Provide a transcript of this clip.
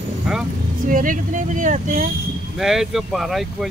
हाँ। सवेरे कितने बजे आते हैं? मैं तो 12-1 बजे।